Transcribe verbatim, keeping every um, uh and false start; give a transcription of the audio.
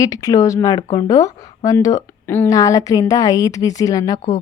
Lid close ಮಾಡಿಕೊಂಡು ಒಂದು ನಾಲ್ಕರಿಂದ ಐದು ವಿಸಿಲನ್ನು ಕೂಗ್.